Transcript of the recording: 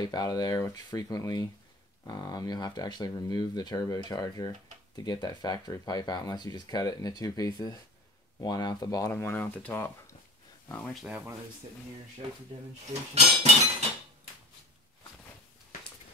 Out of there, which frequently you'll have to actually remove the turbocharger to get that factory pipe out, unless you just cut it into two pieces, one out the bottom, one out the top. We actually have one of those sitting here to show for demonstration.